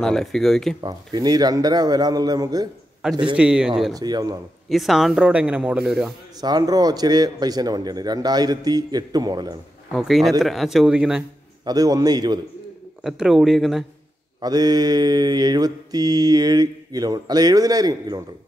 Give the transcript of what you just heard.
അല്ലേ ഫിഗോയ്ക്ക്? പിന്നെ ഈ 2.5 വില എന്നുള്ളത് നമുക്ക് അഡ്ജസ്റ്റ് ചെയ്യുകയും ചെയ്യാം, ചെയ്യാവുന്നതാണ്. ഈ സാൻട്രോയുടെ എങ്ങനെ മോഡൽ വരിക? സാൻട്രോ ചെറിയ പൈസേന്റെ വണ്ടിയാണ്, 2008 മോഡലാണ്. ഓക്കെ, ഇതിനെത്ര ചോദിക്കുന്നത്? അത് 1.20. എത്ര ഓടിയേക്കുന്നത്? അത് 77 കിലോമീറ്റർ, അല്ല 70,000 കിലോമീറ്റർ.